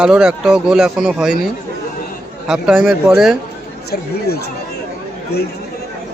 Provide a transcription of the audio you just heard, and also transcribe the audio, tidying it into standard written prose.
কারোর একটাও গোল এখনও হয়নি হাফ টাইমের পরে। স্যার, ভুল বলছি, গোল।